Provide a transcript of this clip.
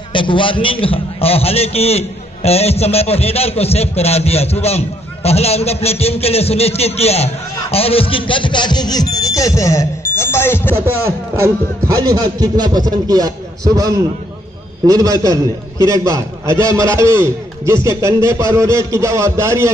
एक वार्निंग और हालांकि इस समय वो रेडर को सेव करा दिया। शुभम पहला अंक अपने टीम के लिए सुनिश्चित किया और उसकी कद काठी जिस तरीके से है, लंबा इस तरह खाली हाथ खींचना पसंद किया शुभम निर्भरकर ने। फिर एक बार अजय मरावी जिसके कंधे पर वो रेड की जवाबदारी है।